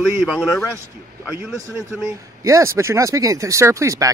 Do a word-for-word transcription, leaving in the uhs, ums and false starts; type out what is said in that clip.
Leave, I'm gonna arrest you. Are you listening to me? Yes, but you're not speaking. Sir, please back.